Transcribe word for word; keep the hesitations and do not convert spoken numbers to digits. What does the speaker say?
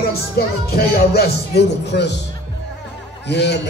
I'm spelling K R S, Ludacris. Yeah, man.